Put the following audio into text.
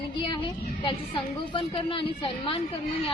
आहे. त्यांचं संगोपन करणं आणि सन्मान करणं हे.